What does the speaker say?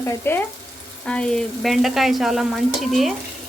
అయితే ఈ బెండకాయ చాలా మంచిది.